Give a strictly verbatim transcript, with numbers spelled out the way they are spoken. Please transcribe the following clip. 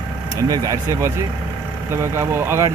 ह्यान्डब्रेक झारिसकेपछि तपाईँको अब अगाडि।